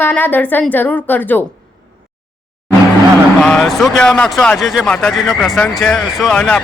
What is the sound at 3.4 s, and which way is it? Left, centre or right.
Speech, centre.